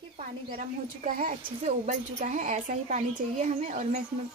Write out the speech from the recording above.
पानी गर्म हो चुका है, अच्छे से उबल चुका है, ऐसा ही पानी चाहिए हमें। और मैं इसमें